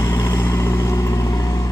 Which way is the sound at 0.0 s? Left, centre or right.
Left.